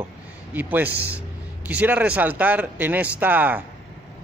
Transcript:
Y pues quisiera resaltar en esta